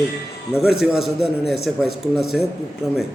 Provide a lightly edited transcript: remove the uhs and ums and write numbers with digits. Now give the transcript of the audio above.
નગર સેવા સદન અને એસએફ હાઈસ્કૂલના સંયુક્ત ઉપક્રમે.